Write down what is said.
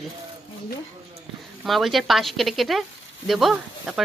মা বলছে পাশ কেটে কেটে দেবো, তারপর।